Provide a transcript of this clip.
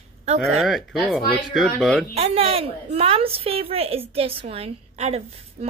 Okay. All right, cool. Looks good, bud. And then Mom's favorite is this one out of